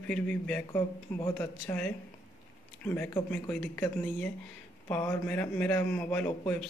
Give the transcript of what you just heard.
फिर भी बैकअप बहुत अच्छा है, बैकअप में कोई दिक्कत नहीं है। पावर मेरा मोबाइल ओप्पो F।